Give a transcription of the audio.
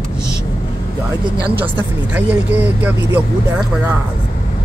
Gửi cái nhắn cho Stephanie thấy cái video của Derek Vergara.